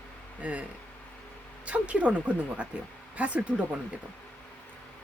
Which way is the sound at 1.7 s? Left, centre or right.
Right.